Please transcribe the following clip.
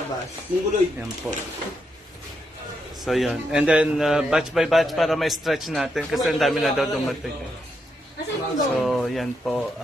Yan po. So yun. And then batch by batch para may stretch natin kasi ang dami na daw dumating eh. So yan po.